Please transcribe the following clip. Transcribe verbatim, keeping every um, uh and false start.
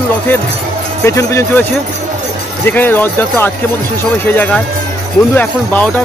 রথের পেছন পেছন চলেছে, যেখানে রথযাত্রা আজকের মতো শেষ হবে সেই জায়গায়। বন্ধু, এখন বারোটা।